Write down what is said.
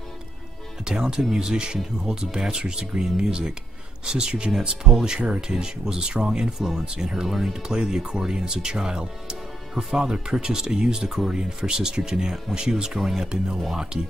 A talented musician who holds a bachelor's degree in music, Sister Jeanette's Polish heritage was a strong influence in her learning to play the accordion as a child. Her father purchased a used accordion for Sister Jeanette when she was growing up in Milwaukee.